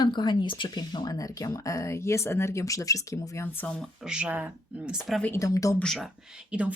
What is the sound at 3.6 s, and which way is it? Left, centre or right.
Speech, centre.